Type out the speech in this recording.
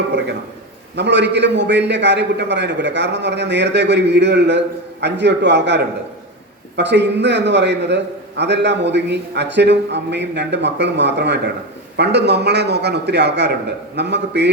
കുറയ്ക്കണം. നമ്മൾ ഒരിക്കലും മൊബൈലിലെ കാര്യം കുറ്റം പറയാനൊക്കില്ല. കാരണം എന്ന് പറഞ്ഞാൽ നേരത്തെയൊക്കെ ഒരു വീടുകളിൽ 5-8 ആൾക്കാരുണ്ട്. പക്ഷേ ഇന്ന് എന്ന് പറയുന്നത് അതെല്ലാം ഒതുങ്ങി അച്ഛനും അമ്മയും രണ്ട് മക്കളും മാത്രമായിട്ടാണ്. പണ്ട് നമ്മളെ നോക്കാൻ ഒത്തിരി ആൾക്കാരുണ്ട്. നമുക്ക്.